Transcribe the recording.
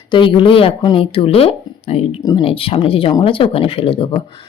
তো এইগুলোই এখন এই তুলে ওই মানে সামনে যে জঙ্গল আছে ওখানে ফেলে দেবো।